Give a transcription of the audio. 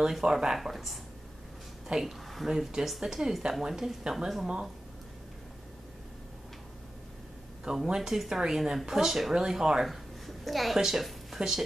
Really far backwards. Move just the tooth, that one tooth. Don't move them all. Go 1, 2, 3, and then push it really hard. Okay. Push it, push it.